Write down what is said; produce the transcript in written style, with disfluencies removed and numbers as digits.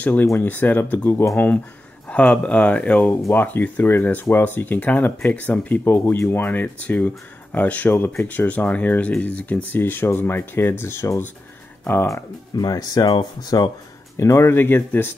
When you set up the Google Home Hub, it'll walk you through it as well, so you can kind of pick some people who you want it to show the pictures on here. As you can see, it shows my kids, it shows myself. So in order to get this